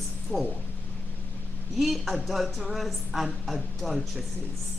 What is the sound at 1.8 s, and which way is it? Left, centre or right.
A woman's voice, centre.